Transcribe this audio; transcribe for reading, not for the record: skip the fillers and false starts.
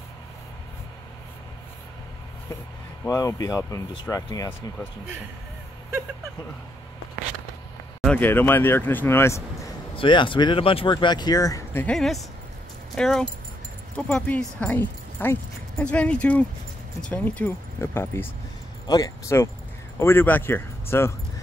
Well, I won't be helping, distracting, asking questions. Okay, don't mind the air conditioning noise. So yeah, so we did a bunch of work back here. Hey, Ness. Hey, Arrow. Go puppies. Hi. Hi. It's Fanny too. It's Fanny too. Go puppies. Okay, so what we do back here. So